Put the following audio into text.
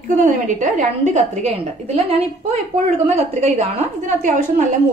ക്കുന്നതിന് വേണ്ടിയിട്ട് രണ്ട് കത്രികയുണ്ട്. ഇതിൽ ഞാൻ ഇപ്പോൾ എപ്പോഴും എടുക്കുന്ന കത്രിക ഇതാണ്. ഇതിന് അത്യാവശ്യം നല്ല